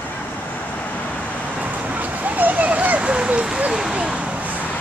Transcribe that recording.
I can't even hug all these little babies.